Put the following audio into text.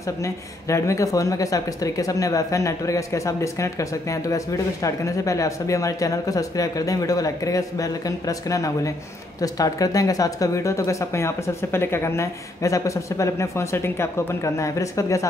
अपने Redmi के phone में कैसे आप किस तरीके से अपने वाईफाई नेटवर्क कैसे आप डिस्कनेक्ट कर सकते हैं। तो गैस वीडियो को स्टार्ट करने से पहले आप सभी हमारे चैनल को सब्सक्राइब कर दें, वीडियो को लाइक करें, bell icon press करना ना भूलें। तो स्टार्ट करते हैं गैस आज का वीडियो। तो गैस आपको यहाँ पर सबसे पहले क्या करना है, गैस आपको सबसे पहले अपने फ़ोन सेटिंग के आपको ओपन करना है। फिर इसके बाद गैस।